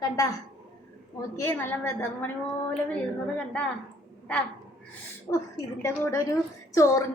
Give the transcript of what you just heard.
കണ്ടാ നോക്കിയേ, നല്ല വെതർമണി പോലെ വീഴുന്നത് കണ്ടാ. കണ്ടാ? ഇതിന്റെ കൂടെ ഒരു ചോറിന്റെ.